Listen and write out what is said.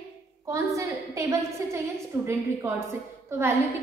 कौन से टेबल से चाहिए, स्टूडेंट रिकॉर्ड से। तो वैल्यू।